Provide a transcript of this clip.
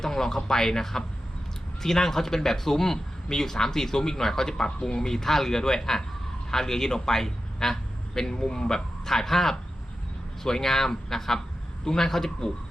ต้องลองเข้าไปนะครับ ที่นั่งเขาจะเป็นแบบซุ้ม มีอยู่ 3-4 ซุ้มอีกหน่อยเขาจะปรับปรุงมีท่าเรือด้วยอ่ะท่าเรือยื่นออกไปนะเป็นมุมแบบถ่ายภาพ สวยงามนะครับ ตรงนั้นเขาจะปลูก